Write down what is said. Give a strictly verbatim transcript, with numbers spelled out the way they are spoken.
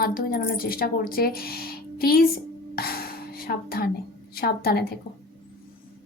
মাধ্যমে জানানোর চেষ্টা করছে, প্লিজ সাবধানে সাবধানে থেকো।